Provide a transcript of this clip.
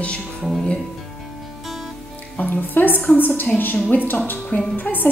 For you. On your first consultation with Dr. Quinn, process.